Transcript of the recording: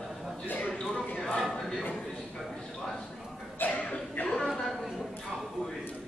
जिस पर चोरों के हाथ लगे वो किसी का विश्वास नहीं करता। चोरां दा कोई मुट्ठा होवे।